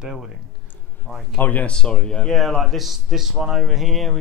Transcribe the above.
Building. Like, oh yes, sorry, yeah. Yeah, like this one over here.